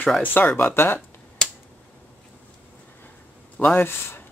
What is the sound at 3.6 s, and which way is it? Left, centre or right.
Speech, left.